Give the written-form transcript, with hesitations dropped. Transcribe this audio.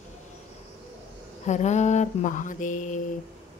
Har Har Mahadev.